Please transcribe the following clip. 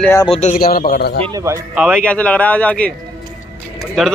यार बहुत देर से कैमरा पकड़ रखा है। ये ले भाई। हाँ भाई कैसे लग रहा है आज आके? दर्द।